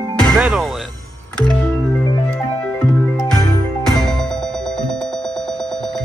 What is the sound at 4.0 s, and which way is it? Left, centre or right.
Music, centre.